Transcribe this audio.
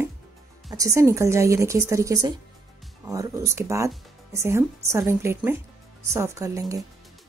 अच्छे से निकल जाए। ये देखिए इस तरीके से। और उसके बाद इसे हम सर्विंग प्लेट में सर्व कर लेंगे।